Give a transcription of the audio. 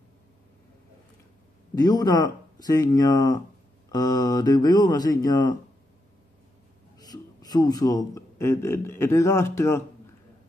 Di una segna, del Verona segna Suso e dell'altra.